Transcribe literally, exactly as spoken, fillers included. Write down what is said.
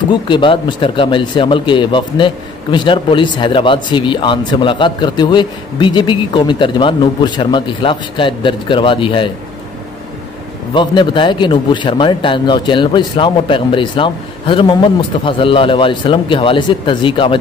गुफ्तगू के बाद मुश्तरका मजलिस अमल के वफ्द ने commissioner police Hyderabad C we आनंद से मुलाकात करते हुए बीजेपी की कौमी तर्जमान नूपुर शर्मा के खिलाफ शिकायत दर्ज करवा दी है। वफ्द ने बताया कि नूपुर शर्मा ने times now channel पर इस्लाम और पैगम्बर इस्लाम हज़रत मोहम्मद मुस्तफ़ा सल्लल्लाहु अलैहि वसल्लम के हवाले से तज़हीक आमेज़।